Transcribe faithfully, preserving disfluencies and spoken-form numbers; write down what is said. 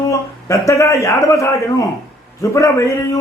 పెద్దగా ఏడవసాగెను. త్రిపుర వైరియు.